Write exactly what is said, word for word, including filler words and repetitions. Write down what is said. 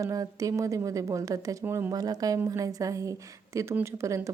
ते मध्ये मध्ये बोलतात, त्याच्यामुळे मला काय म्हणायचं आहे ते तुमच्यापर्यंत.